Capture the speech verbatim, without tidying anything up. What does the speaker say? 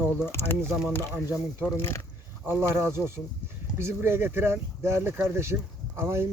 Oğlu, aynı zamanda amcamın torunu. Allah razı olsun. Bizi buraya getiren değerli kardeşim Anayım.